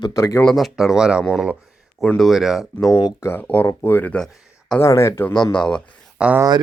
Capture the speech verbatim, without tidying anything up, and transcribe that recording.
ഇത്രയ്ക്കുള്ള നഷ്ടമാണ് വരാൻ പോണുള്ളൂ. കൊണ്ടുവരിക, നോക്കുക, ഉറപ്പ് വരുത്തുക, അതാണ് ഏറ്റവും നന്നാവുക. ആരും.